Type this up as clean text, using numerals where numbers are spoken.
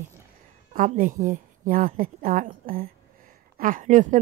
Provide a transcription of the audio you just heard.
आप देखिए यहाँ से स्टार्ट होता है। एक्चुअली उससे।